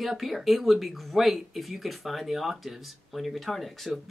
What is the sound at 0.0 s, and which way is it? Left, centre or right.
Speech, centre.